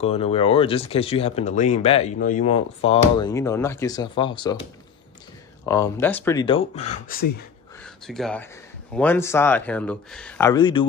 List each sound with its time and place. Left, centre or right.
0.0 s speech: centre
5.7 s speech: centre; by 7.2 s left
7.8 s speech: centre